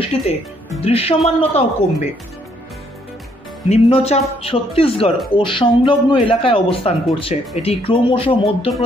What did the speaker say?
বৃষ্টিতে দৃশ্যমানতাও কমবে। নিম্নচাপ ছত্তিশগড় ও সংলগ্ন এলাকায় অবস্থান করছে। এটি ক্রমশ মধ্যপ্রদেশ।